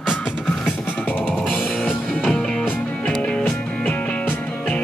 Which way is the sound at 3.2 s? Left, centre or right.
Left.